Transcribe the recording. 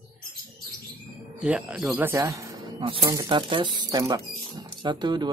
Ya, 12 ya. Langsung kita tes tembak. 1, 2.